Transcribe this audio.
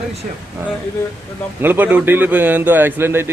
ഇത് നിങ്ങളിപ്പോൾ ഡ്യൂട്ടിയിൽ എന്തോ ആക്സിഡന്റ് ആയിട്ട്.